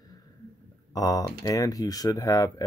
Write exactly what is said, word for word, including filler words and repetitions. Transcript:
Um, and he should have